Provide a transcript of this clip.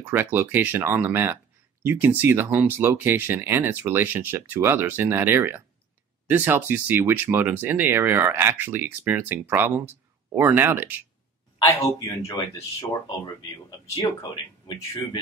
Correct location on the map, you can see the home's location and its relationship to others in that area. This helps you see which modems in the area are actually experiencing problems or an outage. I hope you enjoyed this short overview of geocoding with TruVision.